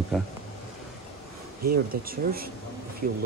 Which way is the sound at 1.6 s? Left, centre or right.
Right.